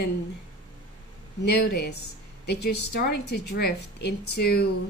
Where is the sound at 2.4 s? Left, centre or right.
Left.